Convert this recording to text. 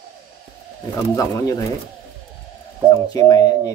Âm giọng nó như thế. Dòng chim này nhìn.